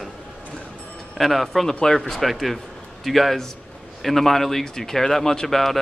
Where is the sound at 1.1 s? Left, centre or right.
Centre.